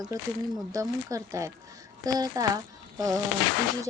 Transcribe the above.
सगळं तुम्ही मुद्दामून करतायत. तर आता तुझी.